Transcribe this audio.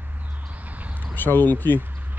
Szalunki.